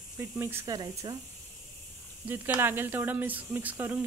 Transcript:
पीठ मिक्स करायचं, जितकं लागेल तेवढं मिक्स करून.